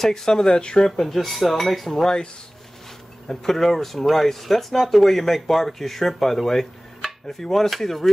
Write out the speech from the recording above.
Take some of that shrimp and just make some rice and put it over some rice. That's not the way you make barbecue shrimp, by the way. And if you want to see the real